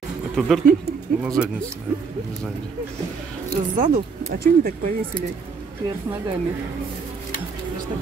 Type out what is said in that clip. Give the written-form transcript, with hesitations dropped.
Это дырка на заднице, наверное, не знаю где. Сзаду? А что они так повесили вверх ногами?